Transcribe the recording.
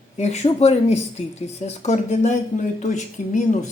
Якщо переміститися з координатної точки мінус